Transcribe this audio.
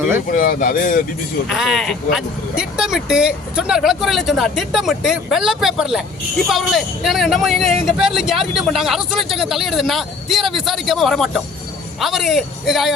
அதே டிபிசி திட்டமிட்டு சொன்னார், விளக்குறையில சொன்னார், திட்டமிட்டு வெள்ளை பேப்பர்ல. இப்ப அவர்களே நம்ம எங்க பேர்ல இங்க யார்கிட்டயும் பண்ணாங்க. அரசு சங்கம் தலையிடுதுன்னா தீர விசாரிக்காம வரமாட்டோம். அவரு.